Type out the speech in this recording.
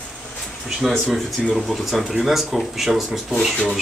Починає свою офіційну роботу Центр ЮНЕСКО. Почалося з того, що